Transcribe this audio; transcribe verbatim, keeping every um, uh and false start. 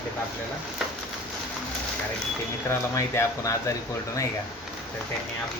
आपल्याला, कारण की ते मित्राला माहिती आहे आपण आजारी पडलो नाही का, तर त्यांनी आपल्या.